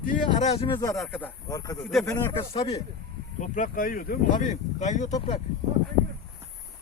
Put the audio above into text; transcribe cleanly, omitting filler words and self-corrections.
Diye arazimiz var arkada. Şu Arkada değil mi? depenin arkası tabii. Toprak kayıyor değil mi? Tabii kayıyor toprak.